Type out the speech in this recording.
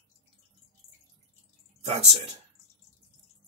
That's it.